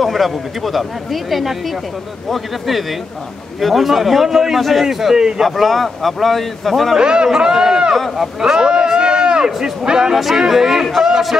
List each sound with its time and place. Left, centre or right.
0.0 s a man's voice: centre
4.6 s speech: centre
4.8 s a man's voice: centre
5.4 s speech: centre
7.0 s speech: right
8.4 s a sound: right
9.8 s speech: right